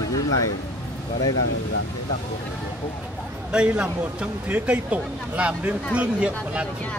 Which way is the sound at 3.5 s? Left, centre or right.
Centre.